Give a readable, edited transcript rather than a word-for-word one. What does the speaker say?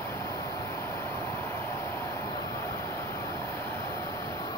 (no speech)